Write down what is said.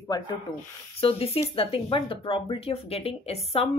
Equal to 2. So this is nothing but the probability of getting a sum.